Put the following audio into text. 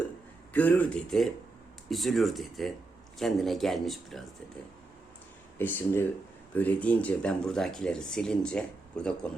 Görür dedi, üzülür dedi. Kendine gelmiş biraz dedi. E şimdi böyle deyince ben buradakileri silince burada konuş.